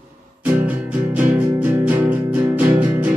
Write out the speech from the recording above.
(no speech)